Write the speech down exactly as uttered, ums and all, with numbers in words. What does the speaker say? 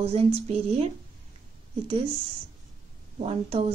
Thousands period, it is one thousand.